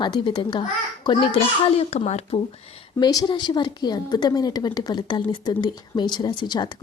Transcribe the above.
అదేవిధంగా కొన్ని గ్రహాల యొక్క మార్పు మేషరాశి వారికి అద్భుతమైనటువంటి ఫలితాలను ఇస్తుంది. మేషరాశి జాతకులు.